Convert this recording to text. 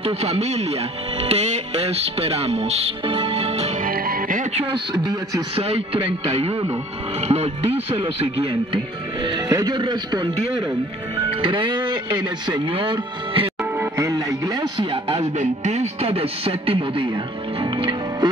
Tu familia, te esperamos. Hechos 16:31 nos dice lo siguiente. Ellos respondieron: cree en el Señor en la Iglesia Adventista del Séptimo Día.